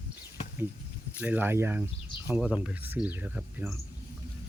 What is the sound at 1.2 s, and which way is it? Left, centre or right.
Speech, centre.